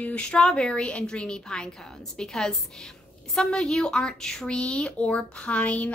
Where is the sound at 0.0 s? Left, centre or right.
Centre.